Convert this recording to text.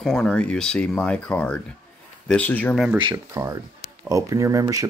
Corner, you see My Card. This is your membership card. Open your membership.